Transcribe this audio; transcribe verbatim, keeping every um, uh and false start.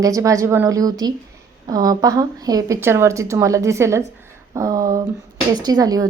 वांग्याची भाजी बनवली होती. पहा, हे पिक्चरवरती तुम्हाला दिसेलच. टेस्टी झाली होती.